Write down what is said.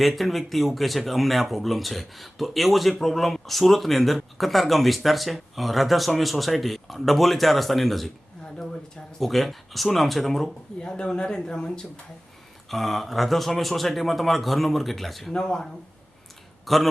બે ત્રણ વ્યક્તિ એવું કહે છે કે અમને આ પ્રોબ્લેમ છે. તો એવો જ એક પ્રોબ્લેમ સુરતની અંદર કતારગામ વિસ્તાર છે, રાધાસ્વામી સોસાયટી, ડભોલી ચાર રસ્તાની નજીક. હા, ડભોલી ચાર રસ્તા. ઓકે, શું નામ છે તમારું? યાદવ નરેન્દ્ર મનસુખભાઈ. રાધાસ્વામી સોસાયટીમાં તમારા ઘર નંબર કેટલા છે? 99. ઘર.